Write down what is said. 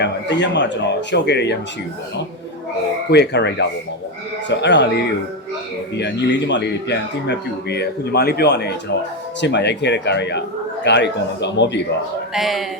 တရက်မှကျွန်တော် short ခဲ့တဲ့ရက်မရှိဘူးပေါ့နော်ဟိုကိုယ့်ရဲ့ character ပေါ်မှာပေါ့။ဆိုတော့အဲ့ဒါလေးတွေကိုဟိုဒီညီလေးညီမလေးတွေပြန်အသိမှတ်ပြုပေးရအခုညီမလေးပြောရနေကျွန်တော်ရှေ့မှာရိုက်ခဲ့တဲ့ character ကားတွေအကုန်လုံးဆိုအမောပြေသွားပါတယ်။ အဲ။